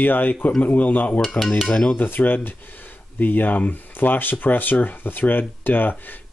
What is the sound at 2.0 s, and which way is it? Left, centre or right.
Speech, left.